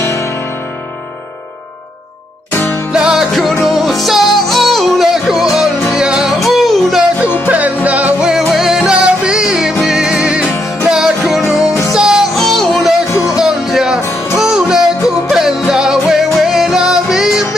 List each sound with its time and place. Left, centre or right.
0.0 s music: left
2.9 s music: centre
7.4 s music: centre
8.3 s music: centre